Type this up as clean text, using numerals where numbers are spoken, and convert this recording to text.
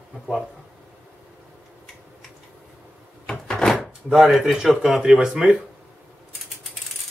Накладка. Далее трещотка на 3/8.